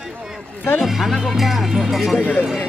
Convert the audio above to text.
खानाको कहाँ?